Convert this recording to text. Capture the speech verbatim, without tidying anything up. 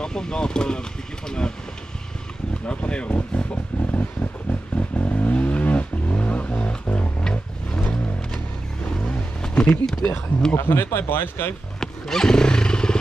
Kap hom daar vir 'n bietjie van 'n, nou gaan hy rond. Hierdie twee gaan nou Ek gaan net my baie skuif. Okay.